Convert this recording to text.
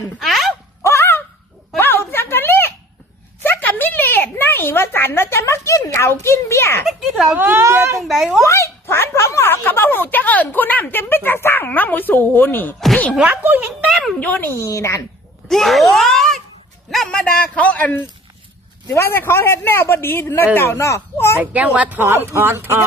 เอ้า โอ้ เว้าจักกะลิ สักกะมีเลดในว่าซั่น ว่าจะมากินเหล้ากินเบียร์ กินเหล้ากินเบียร์จังใด โอ้ย ถอนผมออกก็บ่ฮู้จักเอิ้นกูนำ จะเป็นตาซังเนาะหมู่สูนี่ นี่หัวกูยังเต็มอยู่นี่นั่น โอ้ย ธรรมดาเขาอัน สิว่าแต่เขาเฮ็ดแนวบ่ดีเนาะเจ้าเนาะ แต่จังว่าถอน ถอน ถอ